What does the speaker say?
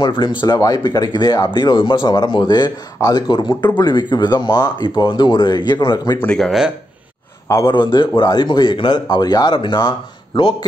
ஃபிலிம்ஸில் வாய்ப்பு கிடைக்குது அப்படிங்கிற ஒரு விமர்சனம் வரும்போது அதுக்கு ஒரு முற்றுப்புள்ளி வைக்கும் விதமாக இப்போ வந்து ஒரு இயக்குனர் கமிட் பண்ணியிருக்காங்க. அவர் வந்து ஒரு அறிமுக இயக்குனர். அவர் யார் அப்படின்னா லோகேஷ்.